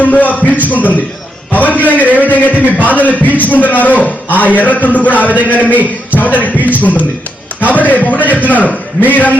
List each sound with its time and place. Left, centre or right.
0.0 s a man's voice: left
6.6 s speech: right
7.7 s a man's voice: left